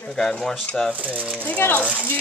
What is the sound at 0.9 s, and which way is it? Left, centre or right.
Speech, right.